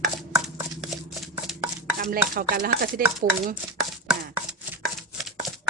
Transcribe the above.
ตำแหลกเข้ากันแล้วเราก็สิได้ปรุงจ้ะ